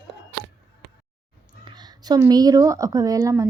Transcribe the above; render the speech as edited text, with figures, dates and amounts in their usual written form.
So మీరు ఒకవేళ.